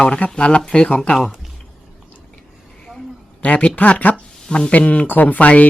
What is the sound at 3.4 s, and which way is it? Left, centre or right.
Speech, left.